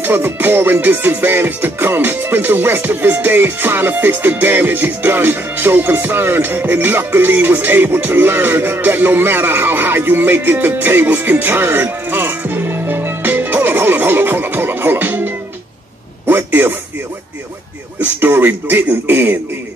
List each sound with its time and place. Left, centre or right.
0.0 s music: right
16.3 s a sound: right
18.2 s speech: right